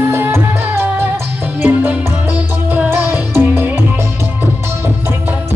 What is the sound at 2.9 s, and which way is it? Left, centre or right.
Music, right.